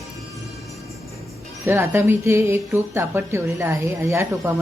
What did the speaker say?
तर आता मी इथे एक टोप तापत ठेवलेला आहे आणि या टोपामध्ये.